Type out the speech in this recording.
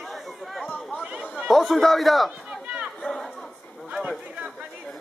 Posuň Davida!